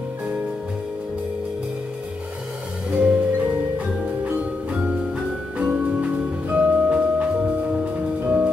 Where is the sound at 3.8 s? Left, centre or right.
Right.